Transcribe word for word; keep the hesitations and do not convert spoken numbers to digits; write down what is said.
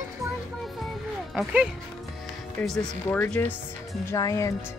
Okay. There's this gorgeous giant.